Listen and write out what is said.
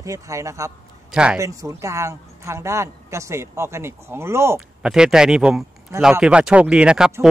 เทศไทยนะครับ ใช่ เป็นศูนย์กลางทางด้านเกษตรออร์แกนิกของโลก ประเทศไทยนี้ผม นะครับ เราคิดว่าโชคดีนะครับ